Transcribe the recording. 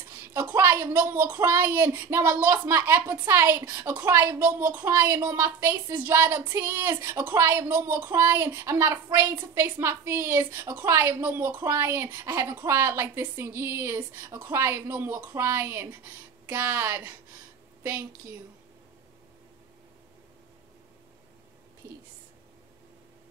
A cry of no more crying. Now I lost my appetite. A cry of no more crying. On my face is dried up tears. A cry of no more crying. I'm not afraid to face my fears. A cry of no more crying. I haven't cried like this in years. A cry of no more crying. God, thank you. Peace.